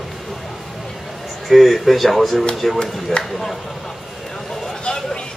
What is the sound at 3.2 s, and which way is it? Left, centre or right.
Speech, left.